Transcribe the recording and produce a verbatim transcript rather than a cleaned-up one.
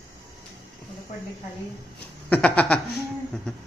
पडले खाली.